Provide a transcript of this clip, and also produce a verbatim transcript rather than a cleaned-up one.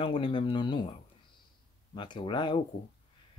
Yangu nimemnunua make Ulaya huku.